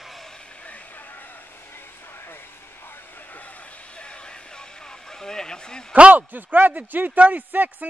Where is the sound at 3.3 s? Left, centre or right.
Left.